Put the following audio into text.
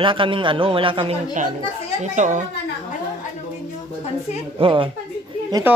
Wala kaming ano, wala kaming tali. Ito oh. Ano ninyo? Pansit? Oo. Ito.